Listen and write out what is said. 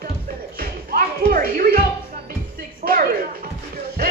Walk forward. Here we go. Forward.